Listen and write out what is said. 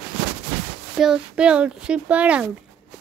Peor, peor, imparable.